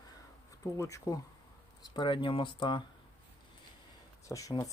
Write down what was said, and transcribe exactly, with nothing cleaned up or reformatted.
Втулочку з переднього моста. Це що на.